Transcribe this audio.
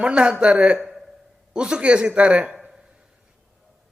ಮಣ್ಣು ಹಾಕ್ತಾರೆ, ಉಸುಕು ಎಸಿತಾರೆ.